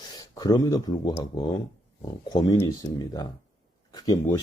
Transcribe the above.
그럼에도 불구하고 고민이 있습니다. 그게 무엇?